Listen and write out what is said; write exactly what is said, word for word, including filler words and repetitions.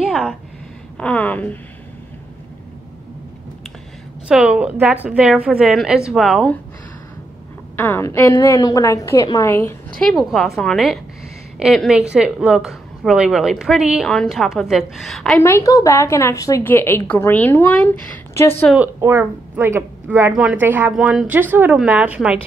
Yeah. Um, so that's there for them as well. Um, and then when I get my tablecloth on it, it makes it look really, really pretty on top of this. I might go back and actually get a green one, just so, or like a red one if they have one, just so it'll match my